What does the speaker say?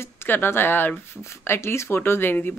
करना था यार, at least photos लेनी थी।